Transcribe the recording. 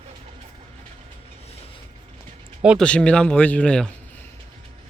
오늘 또 신비나무 보여주네요.